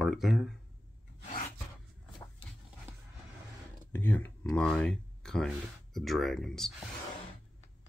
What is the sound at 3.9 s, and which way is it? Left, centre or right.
Speech, centre.